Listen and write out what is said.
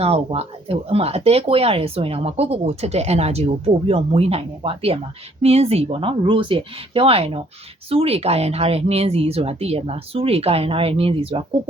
ကိုကွာဟိုဥမာအသေးကိုရတယ်ဆိုရင်တော့မှကိုကိုကိုချစ်တဲ့ energy ကိုပို့ပြီးတော့မွေးနိုင်တယ်ကွာသိရမလား။နှင်းဆီပေါ့နော် rose ရဲ့ပြောရရင်တော့စူးတွေကာရံထားတဲ့နှင်းဆီဆိုတာသိရမလား။စူးတွေကာရံထားတဲ့နှင်းဆီဆိုတာကို